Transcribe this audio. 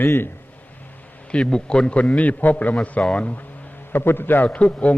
นี้ ที่บุคคลคนนี้พบแล้วมาสอน พระพุทธเจ้าทุกองค์